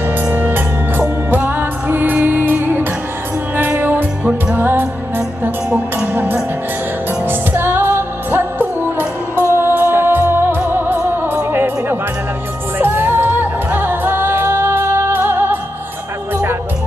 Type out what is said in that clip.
Kung bakit ngayon ko lang natagpuan ang isang katulad mo. Hindi kaya binaba na lang yung kulay yellow. Binaba ng konti. Mataas masyado.